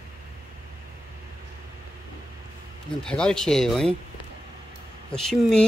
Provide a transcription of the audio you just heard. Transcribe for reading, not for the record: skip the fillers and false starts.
이건 대갈치예요. 신미.